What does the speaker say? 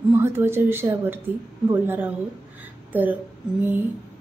महत्त्वाच्या विषयावरती बोलणार आहोत. तर मी.